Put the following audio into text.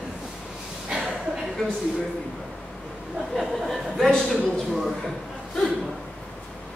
Here comes the earthy part. Vegetable drawer.